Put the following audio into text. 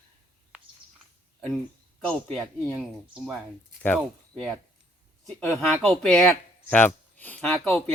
อัน98อีหยังผมว่า ครับ 98เออ598 ครับ 598